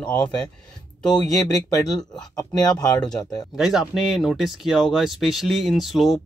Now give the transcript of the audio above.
Of है, तो ये ब्रेक पेडल अपने आप हार्ड हो जाता है। गाइज आपने नोटिस किया होगा specially in slope.